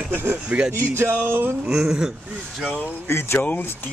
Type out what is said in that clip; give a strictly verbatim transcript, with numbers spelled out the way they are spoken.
We got E. Jones. E. Jones. E. Jones. D.